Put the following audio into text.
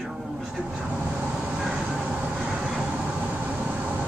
Jones to his home.